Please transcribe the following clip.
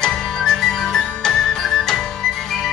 (no speech)